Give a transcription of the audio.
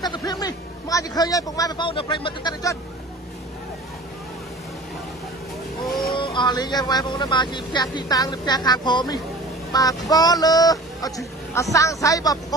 ទិដ្ឋភាពនេះមកអាចឃើញហើយពុកម៉ែបងប្អូនប្រិយមិត្តទស្សនិកជនអូអស់លីងហើយបងប្អូនបាទជាផ្ទះទីតាំងនៅផ្ទះខាងក្រោមនេះបាទថ្មលើអសាំងសៃបាទ។